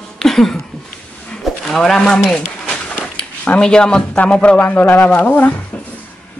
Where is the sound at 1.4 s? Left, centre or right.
Centre.